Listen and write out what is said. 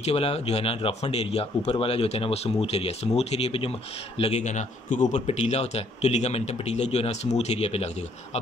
नीचे वाला जो है ना रफंड एरिया, ऊपर वाला जो होता है ना वो smooth area. Smooth area पे जो लगेगा ना, क्योंकि ऊपर पटीला होता है तो लिगामेंटम पटीला जो है ना स्मूथ एरिया पे लग जाएगा। अब।